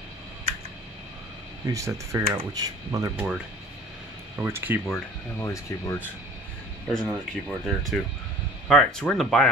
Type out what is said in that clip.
We just have to figure out which motherboard or which keyboard. I have all these keyboards. There's another keyboard there too. All right, so we're in the BIOS.